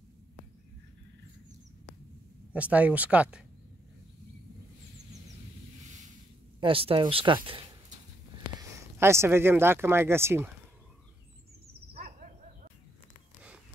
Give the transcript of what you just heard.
Ăsta e uscat. Ăsta e uscat. Hai să vedem dacă mai găsim.